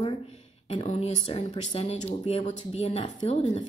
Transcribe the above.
And only a certain percentage will be able to be in that field in the